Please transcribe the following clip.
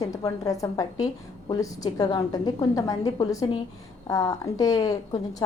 చింతపండు రసం పట్టి పులుసు చిక్కగా ఉంటుంది. కొంతమంది పులుసుని అంటే కొంచెం.